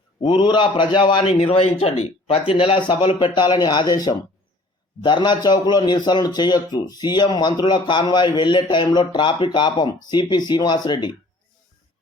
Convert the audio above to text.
ఊరూరా ప్రజావాణి నిర్వహించండి. ప్రతి నెల సభలు పెట్టాలని ఆదేశం. ధర్నా చౌక్లో నిరసనలు చేయొచ్చు. సీఎం, మంత్రుల కాన్వాయ్ వెళ్లే టైంలో ట్రాఫిక్ ఆపం. సిపి శ్రీనివాసరెడ్డి.